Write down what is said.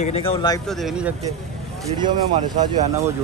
देखने का, वो लाइव तो देख नहीं सकते, वीडियो में हमारे साथ जो है ना वो।